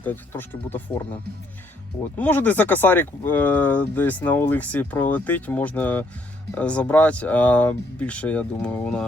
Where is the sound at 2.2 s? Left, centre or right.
Centre.